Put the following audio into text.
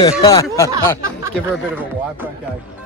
Give her a bit of a wipe, okay.